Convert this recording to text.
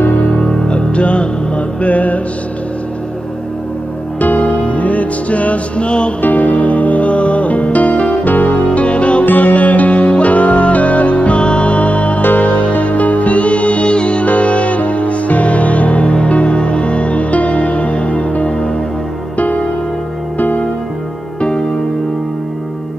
I've done my best, it's just no good. And I wonder, what am I feeling?